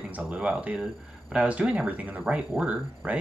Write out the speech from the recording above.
Everything's a little outdated, but I was doing everything in the right order, right?